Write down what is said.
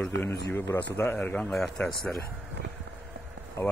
Gördüğünüz gibi burası da Ergan Kayak Tesisleri. Hava